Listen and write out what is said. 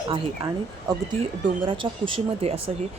आहे आणि अगदी डोंगराच्या कुशीमध्ये असं हे.